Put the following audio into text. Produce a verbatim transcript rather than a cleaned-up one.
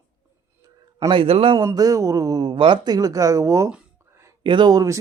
ஆனால் இதெல்லாம் வந்து ஒரு வார்த்தைகளுக்காகவோ ஏதோ ஒரு விஷயம்.